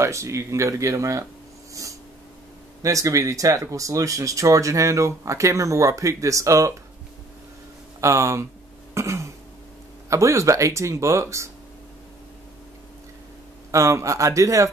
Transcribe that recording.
That you can go to get them at. Next gonna be the Tactical Solutions charging handle. I can't remember where I picked this up. I believe it was about 18 bucks. I did have